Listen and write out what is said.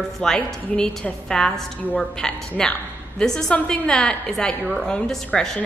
Flight, you need to fast your pet. Now, this is something that is at your own discretion.